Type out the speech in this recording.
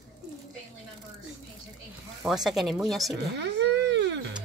Ủa sao cái này mua nhỏ xíu vậy?